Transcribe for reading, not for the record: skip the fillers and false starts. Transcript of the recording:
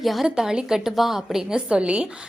யாரு தாலி கட்டுவா அப்படின்னு சொல்லி.